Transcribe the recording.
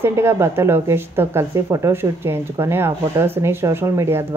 రీసెంట్గా భర్త లోకేష్తో కలిసి ఫోటోషూట్ చేయించుకొని ఆ ఫొటోస్ని సోషల్ మీడియా